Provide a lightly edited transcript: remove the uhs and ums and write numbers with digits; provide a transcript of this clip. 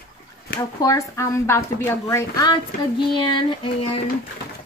Of course, I'm about to be a great aunt again, and